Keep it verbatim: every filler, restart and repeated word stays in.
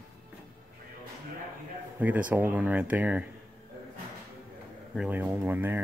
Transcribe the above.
Look at this old one right there. Really old one there.